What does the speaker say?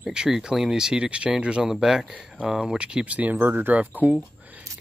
Make sure you clean these heat exchangers on the back, which keeps the inverter drive cool.